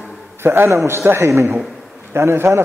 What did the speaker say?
فأنا مستحي منه، يعني فأنا.